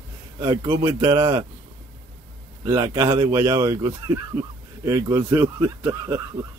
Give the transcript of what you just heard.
A cómo estará la caja de guayaba en el Consejo de Estado.